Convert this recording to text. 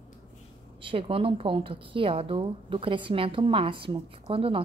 Chegou num ponto aqui, ó, do crescimento máximo, que quando nós